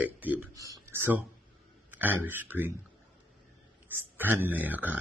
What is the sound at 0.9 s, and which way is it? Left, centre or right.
Speech, right.